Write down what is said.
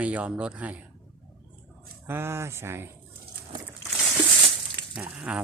ไม่ยอมลดให้ ใช่ เอา